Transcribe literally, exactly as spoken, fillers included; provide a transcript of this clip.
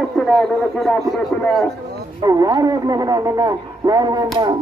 මෙම ක්‍රීඩා පිටිය තුළ වාරයක් ලැබෙනවා මෙන්න වාරවෙන්න.